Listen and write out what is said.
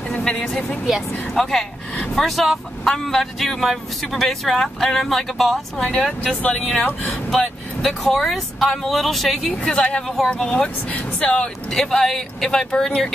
Is it videotaping? Yes. Okay. First off, I'm about to do my super bass rap, and I'm like a boss when I do it, just letting you know. But the chorus, I'm a little shaky because I have a horrible voice. So if I burn your